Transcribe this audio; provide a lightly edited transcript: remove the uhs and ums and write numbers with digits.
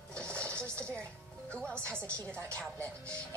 Where's the beard? Who else has a key to that cabinet?